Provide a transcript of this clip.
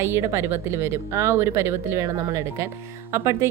കൈയുടെ പരുവത്തിൽ വരും. ആ ഒരു പരുവത്തിൽ വേണം നമ്മൾ എടുക്കാൻ. അപ്പോഴത്തേക്ക്.